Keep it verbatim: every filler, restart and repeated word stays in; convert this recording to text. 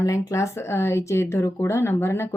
Online class ಇಚ್ಛೆ ಇದ್ದರು ಕೂಡ ನಂಬರನ್ನು.